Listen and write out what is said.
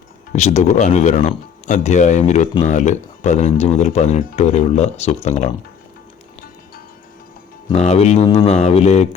വിശുദ്ധ ഖുർആൻ വിവരണം അധ്യായം 24 15 മുതൽ 18 വരെയുള്ള സൂക്തങ്ങളാണ്. നാവിൽ നിന്ന് നാവിലേക്ക്.